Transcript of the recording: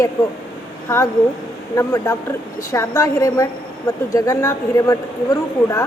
Eco ಹಾಗೂ ನಮ್ಮ doctor Sharada Hiremath ಮತ್ತು ಜಗನ್ನಾಥ್ ಹಿರೇಮಠ್ ಇವರು ಕೂಡ.